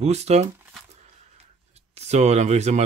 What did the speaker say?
Booster. So, dann würde ich mal